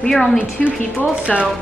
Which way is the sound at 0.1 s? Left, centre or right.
Centre.